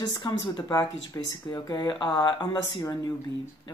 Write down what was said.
Just comes with the package basically, okay? Unless you're a newbie.